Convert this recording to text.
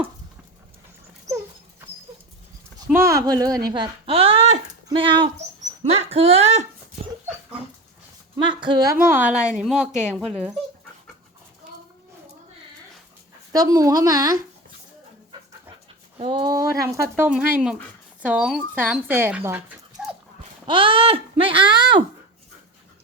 หม้อเพนเลยนี่พัดเอ้ยไม่เอา มะเขือ มะเขือหม้ออะไรนี่หม้อแกงเพนเลย ต้มหมูเข้ามา โอ้ทำข้าวต้มให้หมดสองสามแสบบอก เอ้ยไม่เอา